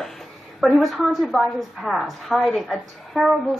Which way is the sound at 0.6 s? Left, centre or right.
Centre.